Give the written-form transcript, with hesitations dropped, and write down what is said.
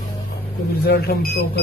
कोई रिजल्ट हम शो कर।